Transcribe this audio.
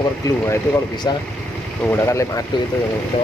Super glue. Nah, itu kalau bisa menggunakan lem aduk itu.